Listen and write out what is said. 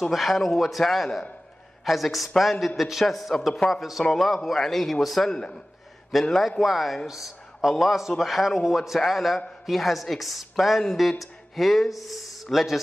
Subhanahu wa ta'ala has expanded the chest of the Prophet sallallahu alaihi wasallam, then likewise Allah subhanahu wa ta'ala, He has expanded His legislation.